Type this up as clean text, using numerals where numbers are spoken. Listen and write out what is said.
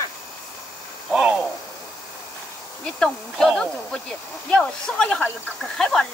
哦。你动作都做不起，你要耍一下又害怕。